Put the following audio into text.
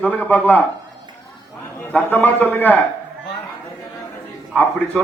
சொல்லுங்க பார்க்கலாம், சத்தமா சொல்லுங்க. அப்படி.